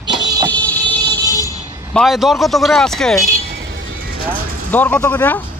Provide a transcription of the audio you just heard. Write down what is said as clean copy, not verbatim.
ভাই দর কত করে আজকে? দর কত করে?